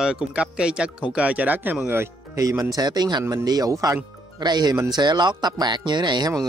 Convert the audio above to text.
Cung cấp cái chất hữu cơ cho đất ha mọi người. Thì mình sẽ tiến hành mình đi ủ phân. Ở đây thì mình sẽ lót tắp bạc như thế này ha mọi người.